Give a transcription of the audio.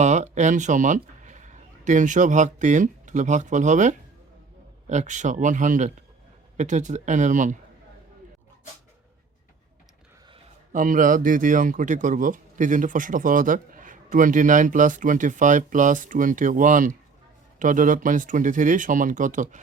বা এন সমান 300 ভাগ 3, তাহলে ভাগফল হবে 100, 100। এটা হচ্ছে এন এর মান। আমরা দ্বিতীয় অঙ্কটি করব। দ্বিতীয় প্রশ্নটা পড়া যাক। 29 plus 25 plus 21 dot dot dot minus 23 সমান কত?